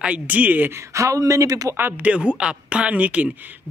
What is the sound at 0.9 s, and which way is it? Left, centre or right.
Speech, right.